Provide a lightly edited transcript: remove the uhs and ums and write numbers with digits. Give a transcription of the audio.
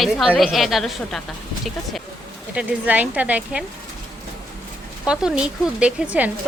Price হবে 1100 টাকা, ঠিক আছে? এটা ডিজাইনটা দেখেন কত নিখুঁত, দেখেছেন?